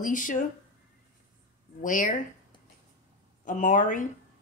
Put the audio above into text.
Alicia, Ware, Amari.